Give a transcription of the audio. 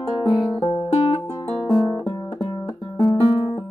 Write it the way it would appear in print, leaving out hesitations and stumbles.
(no speech)